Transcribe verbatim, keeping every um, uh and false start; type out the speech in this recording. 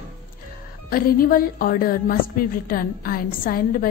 A renewal order must be written and signed by.